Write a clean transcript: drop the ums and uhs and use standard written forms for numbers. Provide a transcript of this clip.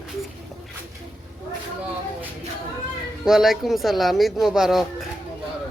ওয়ালাইকুম সালাম, ঈদ মোবারক।